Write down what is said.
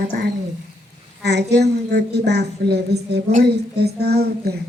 પામીએ. આજે હું જ્યોતિબા ફૂલે વિશે બોલીશ તે સૌ ધ્યાન.